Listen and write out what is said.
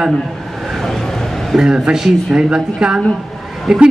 Fascista e il Vaticano, e quindi.